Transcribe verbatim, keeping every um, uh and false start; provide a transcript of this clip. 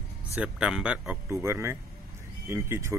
सितंबर अक्टूबर में इनकी छोटी।